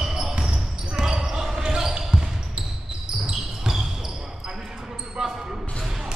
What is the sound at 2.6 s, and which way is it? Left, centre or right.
Basketball bounce, centre.